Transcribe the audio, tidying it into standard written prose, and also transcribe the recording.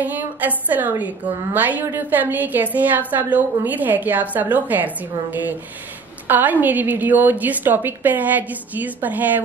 अस्सलाम वालेकुम my YouTube family, कैसे हैं आप सब लोग? उम्मीद है कि आप सब लोग खैर से होंगे। आज मेरी वीडियो जिस टॉपिक पर है, जिस चीज़ पर है,